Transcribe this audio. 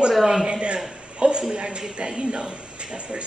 And hopefully I can get that, you know, that first.